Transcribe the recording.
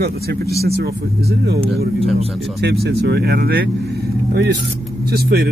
Got the temperature sensor off, is it? Or what have you got Yeah, temp off? sensor. Yeah, temp sensor out of there. And we just feed it.